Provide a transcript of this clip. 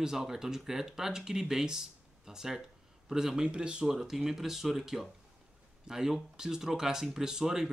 Usar o cartão de crédito para adquirir bens, tá certo? Por exemplo, uma impressora, eu tenho uma impressora aqui, ó. Aí eu preciso trocar essa impressora.